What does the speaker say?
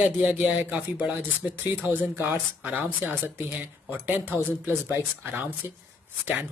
दिया गया है काफ़ी बड़ा, जिसमें 3000 कार्स आराम से आ सकती हैं और 10,000 प्लस बाइक्स आराम से स्टैंड।